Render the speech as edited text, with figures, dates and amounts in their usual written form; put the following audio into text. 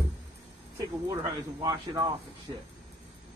Take a water hose and wash it off and shit.